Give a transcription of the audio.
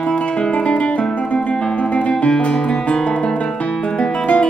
(no speech)